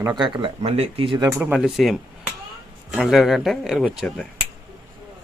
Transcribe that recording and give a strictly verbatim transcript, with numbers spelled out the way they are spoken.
నొక్కక్కర్లే. మళ్ళీ తీసేటప్పుడు మళ్ళీ సేమ్, మళ్ళీ ఎలాగంటే ఇలాగ వచ్చేద్ది.